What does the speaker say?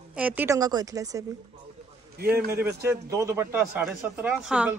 ଏତିକି ଟଙ୍କା କହିଥିଲେ ସେ ବି। ये मेरे बच्चे दो दुपट्टा 17.5, सिंगल।